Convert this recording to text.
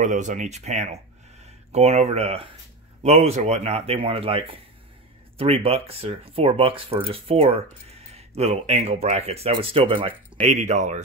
Of those on each panel. Going over to Lowe's or whatnot, they wanted like $3 or $4 for just four little angle brackets. That would still been like $80.